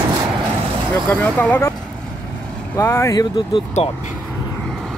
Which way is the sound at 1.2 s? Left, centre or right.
Left.